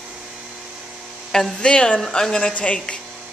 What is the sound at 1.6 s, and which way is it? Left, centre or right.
Speech, left.